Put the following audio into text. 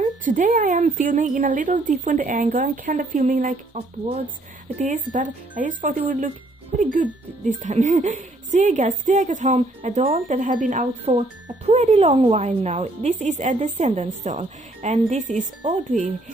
Today I am filming in a little different angle. I'm kind of filming like upwards like this, but I just thought it would look pretty good this time. So yeah guys, today I got home a doll that had been out for a pretty long while now. This is a Descendants doll, and this is Audrey.